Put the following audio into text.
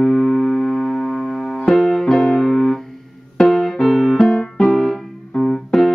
(no speech)